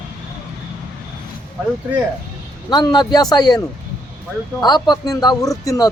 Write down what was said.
53. ನನ್ನ ಅಭ್ಯಾಸ ಏನು? 52. ಆಪತ್ನಿಂದ ಉರು ತಿನ್ನೋದು.